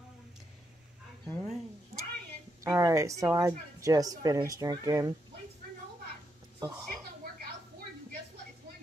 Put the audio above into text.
All right. All right, so I just finished drinking. Oh.